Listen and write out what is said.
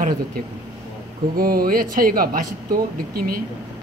갈아도 되고 그거의 차이가 맛이 또 느낌이.